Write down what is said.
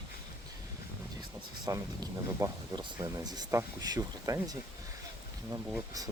Дійсно, це самі такі невибагливі рослини. Зі 100 кущів гортензій, які нам були посадили.